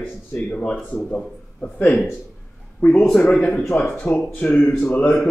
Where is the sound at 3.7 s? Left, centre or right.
Left.